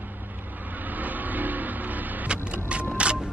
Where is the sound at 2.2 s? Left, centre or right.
Right.